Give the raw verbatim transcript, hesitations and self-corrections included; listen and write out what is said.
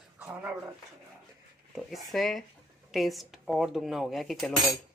खाना बड़ा अच्छा है। तो इससे टेस्ट और दुगना हो गया कि चलो भाई।